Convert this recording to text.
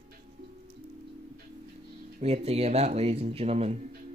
We have to give out, ladies and gentlemen.